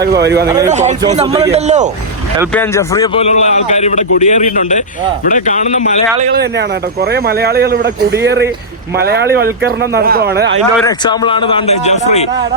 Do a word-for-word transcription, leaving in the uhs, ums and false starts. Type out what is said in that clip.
വരുവാ നിങ്ങൾ കുറച്ച് ദിവസത്തേക്ക് നമ്മളുണ്ടല്ലോ. ഹെൽപ്പ് ചെയ്യാൻ ജെഫ്രിയെ പോലുള്ള ആൾക്കാർ ഇവിടെ കുടിയേറിയിട്ടുണ്ട്. ഇവിടെ കാണുന്ന മലയാളികൾ തന്നെയാണ് കേട്ടോ. കുറെ മലയാളികൾ ഇവിടെ കുടിയേറി മലയാളി വൽക്കരണം നടത്തുവാണ്. അതിന്റെ ഒരു എക്സാമ്പിൾ ആണ് താണ്ട് ജെഫ്രി.